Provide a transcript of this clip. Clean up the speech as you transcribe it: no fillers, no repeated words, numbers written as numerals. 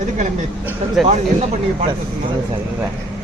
எது கிளம்பி என்ன பண்ணீங்க 15 வருஷமா? சார்.